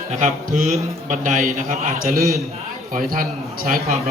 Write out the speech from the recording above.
นะครับ พื้นบันไดนะครับอาจจะลื่นขอให้ท่านใช้ความ